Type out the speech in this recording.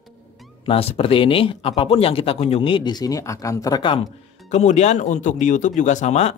Nah, seperti ini, apapun yang kita kunjungi di sini akan terekam. Kemudian untuk di YouTube juga sama.